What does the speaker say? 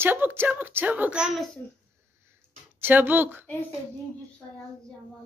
Çabuk çabuk çabuk. Gelmesin. Çabuk. En sevdiğim cips ayarlayacağım.